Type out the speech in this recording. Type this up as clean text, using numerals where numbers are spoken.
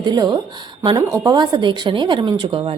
తిథిలో మనం ఉపవాస దీక్షని విరమించుకోవాలి.